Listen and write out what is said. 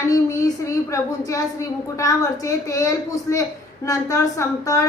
आणि मी श्री प्रभूंच्या श्रीमुकुटावरचे तेल पुसले. नंतर समतळ.